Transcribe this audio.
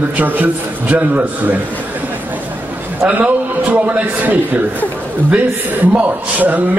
The churches generously. And now to our next speaker. This March and